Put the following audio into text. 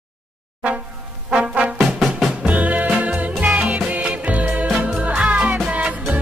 Blue, navy blue, I'm as blue.